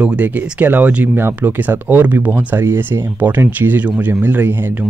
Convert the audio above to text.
लोग देखें। इसके अलावा जी मैं आप लोग के साथ और भी बहुत सारी ऐसी इंपॉर्टेंट चीज़ें जो मुझे मिल रही हैं, जो।